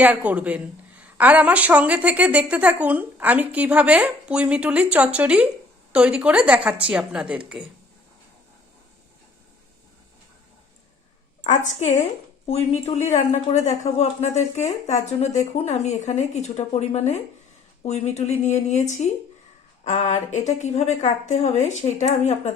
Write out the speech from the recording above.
Share করবেন। আর আমার সঙ্গে থেকে দেখতে থাকুন আমি কিভাবে পুঁইমিটুলির চচ্চড়ি তৈরি করে দেখাচ্ছি আপনাদেরকে। আজকে পুঁইমিটুলি রান্না করে দেখাবো আপনাদেরকে। তার জন্য দেখুন আমি এখানে কিছুটা পরিমাণে পুঁইমিটুলি নিয়ে নিয়েছি। আর এটা কিভাবে কাটতে হবে সেটা আমি আপনাদের